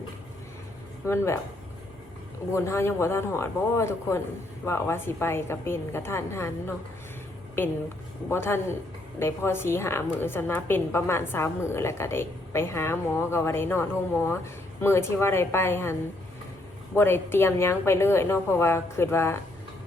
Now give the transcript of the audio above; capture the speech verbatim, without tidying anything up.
มันแบบ บุญเฮายังบ่ทันฮอดบ่ทุกคนว่าว่าสิไปก็เป็นกะทันหันเนาะ เป็นบ่ทันได้พอสี่ห้ามื้อซั้นนะเป็นประมาณสามมื้อแล้วก็ได้ไปหาหมอก็ว่าได้นอนโรงหมอ มื้อที่ว่าได้ไปหั้น บ่ได้เตรียมหยังไปเลยเนาะเพราะว่าคิดว่า